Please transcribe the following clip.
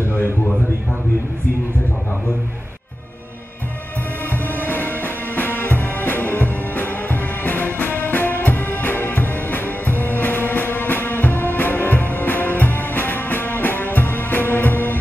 Lời của gia đình tang viếng xin trân trọng cảm ơn.